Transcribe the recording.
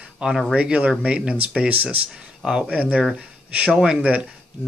on a regular maintenance basis. And they're showing that